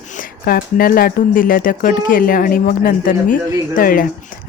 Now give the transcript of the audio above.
कापण्या लाटून दिल्या, त्या कट केल्या आणि मग नंतर मी तळल्या.